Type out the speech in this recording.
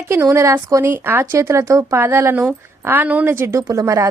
నూనె రాసుకొని ఆ చేతులతో పాదాలను ఆ నూనె జిడ్డు పులమరాదు.